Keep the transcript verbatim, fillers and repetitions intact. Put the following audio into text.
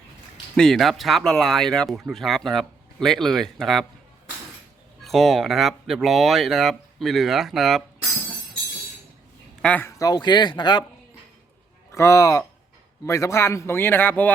นี่นะครับชาร์ปละลายนะครับดูชาร์ปนะครับ เละเลยนะครับ ข้อนะครับ เรียบร้อยนะครับ ไม่เหลือนะครับ อ่ะก็โอเคนะครับ ก็ ไม่สำคัญตรงนี้นะครับ เพราะว่า